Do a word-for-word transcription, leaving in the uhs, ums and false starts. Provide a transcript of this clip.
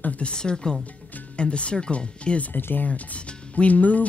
Of the circle, and the circle is a dance. We move.